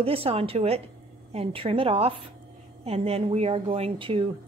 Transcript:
This onto it and trim it off, and then we are going to